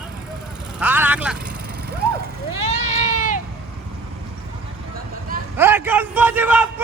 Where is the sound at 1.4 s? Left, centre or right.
Right.